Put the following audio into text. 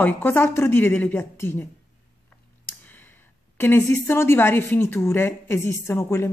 Poi, cos'altro dire delle piattine? Che ne esistono di varie finiture, esistono quelle